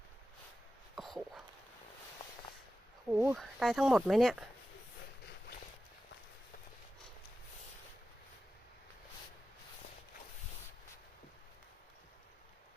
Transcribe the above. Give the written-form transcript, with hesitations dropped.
โอ้โห โหได้ทั้งหมดไหมเนี่ย